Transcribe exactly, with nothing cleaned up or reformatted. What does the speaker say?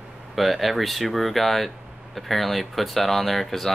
But every Subaru guy apparently puts that on there, because